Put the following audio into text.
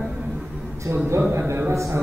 Cilegon adalah salah